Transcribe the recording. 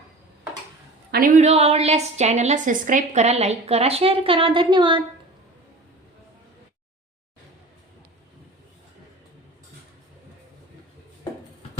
आणि व्हिडिओ आवडल्यास चॅनलला सबस्क्राईब करा, लाईक करा, शेअर करा. धन्यवाद.